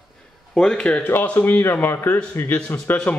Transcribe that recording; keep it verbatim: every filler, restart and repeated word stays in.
Or the character. Also, we need our markers. You get some special